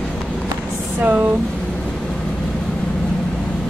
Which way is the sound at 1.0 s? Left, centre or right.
Right.